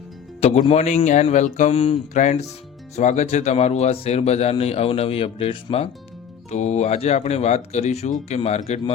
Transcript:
તો good morning and welcome, friends. સ્વાગત છે તમારું આ શેર બજારની અવનવી અપડેટ્સમાં. તો આજે આપણે વાત કરીશું કે માર્કેટમાં.